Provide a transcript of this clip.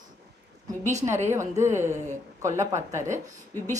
விபீஷணரே வந்து கொல்ல பார்த்தாரு.